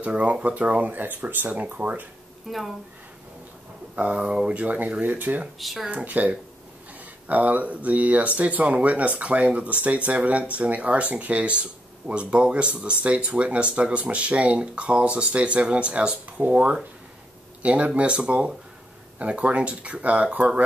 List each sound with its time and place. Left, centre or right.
0.0 s speech: right
2.5 s speech: centre
3.9 s speech: right
5.6 s speech: centre
5.9 s speech: right